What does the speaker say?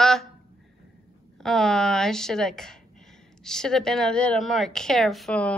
Oh, I should have been a little more careful.